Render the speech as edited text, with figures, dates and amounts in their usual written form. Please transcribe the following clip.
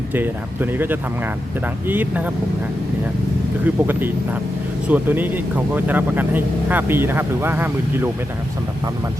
J นะครับ ตัวนี้ก็จะทำงานจะดังอีทนะครับผมนะนี่ฮะก็คือปกตินะครับ ส่วนตัวนี้เขาก็จะรับประกันให้ 5 ปีนะครับ หรือว่า 50,000 กิโลเมตรนะครับสำหรับปั๊มน้ำมัน